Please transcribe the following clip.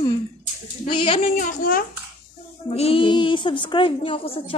Uy, ano nyo ako ha? I-subscribe nyo ako sa channel.